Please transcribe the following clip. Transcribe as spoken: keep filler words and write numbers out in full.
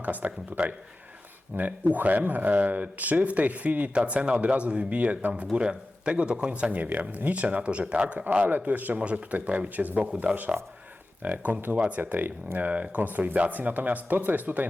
Z takim tutaj uchem. Czy w tej chwili ta cena od razu wybije tam w górę? Tego do końca nie wiem. Liczę na to, że tak, ale tu jeszcze może tutaj pojawić się z boku dalsza kontynuacja tej konsolidacji. Natomiast to, co jest tutaj